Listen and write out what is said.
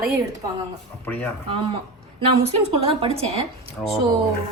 நிறைய எடுத்துப்பாங்க அவங்க. அப்படியா? ஆமா, நான் முஸ்லீம் ஸ்கூல்ல தான் படிச்சேன். ஸோ.